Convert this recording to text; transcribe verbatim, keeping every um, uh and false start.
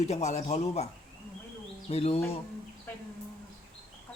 อยู่จังหวัดอะไรพอรู้ป่ะ หนูไม่รู้ ไม่รู้ เป็นเป็นเขา